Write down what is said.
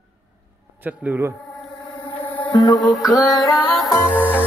Chất lưu luôn. Nụ cười đã.